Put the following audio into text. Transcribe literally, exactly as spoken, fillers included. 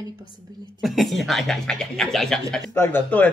Many possibilities. Ja, ja, ja, ja, ja, ja, ja. Tako da, to je.